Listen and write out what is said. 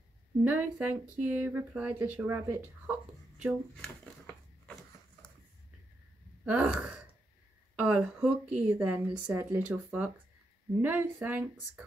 No, thank you, replied Little Rabbit. Hop, jump. Ugh, I'll hug you then, said Little Fox. No thanks.